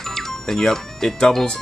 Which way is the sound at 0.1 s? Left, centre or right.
Centre.